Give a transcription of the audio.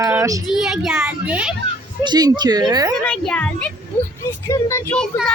İkinciye geldik. Çünkü Pistine geldik. Bu pistinde çok güzel.